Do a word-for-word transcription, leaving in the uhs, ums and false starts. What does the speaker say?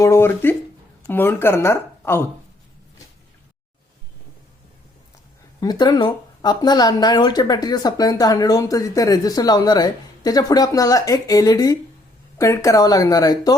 बोर्डवरती mount करणार आहोत. मित्रांनो, आपणाला नाईन व्होल्टच्या बॅटरीच्या सप्लायनंतर हंड्रेड ओमचा जिथे रेजिस्टर लावणार आहे, त्याच्या पुढे आपल्याला एक L E D connect करावा लागणार आहे. तो.